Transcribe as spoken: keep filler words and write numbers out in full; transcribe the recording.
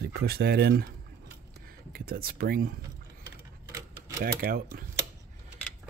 You push that in, get that spring back out.